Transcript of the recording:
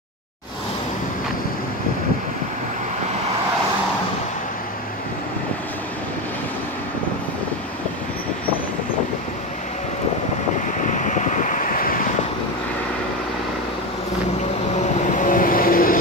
(no speech)